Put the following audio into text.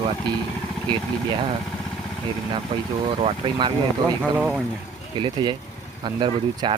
હતી કેટલી બે એ રીતના. પછી જો રોટરી મારવી હોય તો એકદમ પેલે થઈ જાય અંદર બધું ચાર.